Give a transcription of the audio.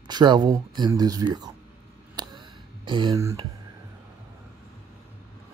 Travel in this vehicle. And